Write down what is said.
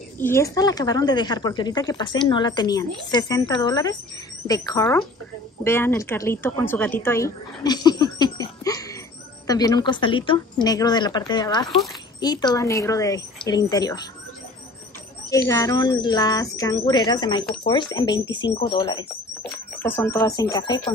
Y esta la acabaron de dejar porque ahorita que pasé no la tenían. $60 de Carl. Vean el Carlito con su gatito ahí. También un costalito negro de la parte de abajo y todo negro del interior. Llegaron las cangureras de Michael Kors en $25. Estas son todas en café con